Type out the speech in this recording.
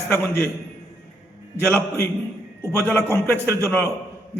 শায়েস্তাগঞ্জে জেলা উপজেলা কমপ্লেক্সের জন্য।